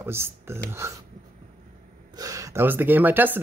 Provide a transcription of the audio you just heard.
That was the game I tested.